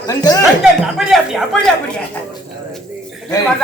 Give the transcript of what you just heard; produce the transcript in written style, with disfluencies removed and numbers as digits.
பெண்கள். பெண்கள் அப்படி அப்படி அப்படி அப்படி.